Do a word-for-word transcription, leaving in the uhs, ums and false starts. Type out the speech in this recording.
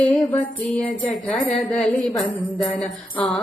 ದೇವಕಿಯ ಜಠರದಲ್ಲಿ ಬಂದನ. ಆ.